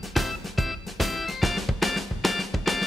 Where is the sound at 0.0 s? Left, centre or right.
Centre.